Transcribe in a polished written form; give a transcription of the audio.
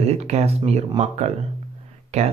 காஷ்மீர் மக்கள்.